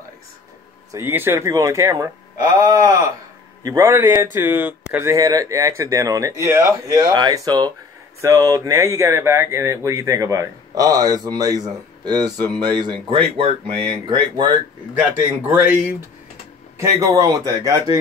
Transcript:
Nice. So you can show the people on the camera. You brought it in to because it had an accident on it. Yeah. All right, so now you got it back, and what do you think about it? Oh, it's amazing. It's amazing. Great work, man. Great work. Got the engraved. Can't go wrong with that. Got the